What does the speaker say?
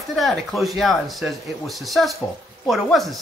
After that, it closes you out and says it was successful, but it wasn't.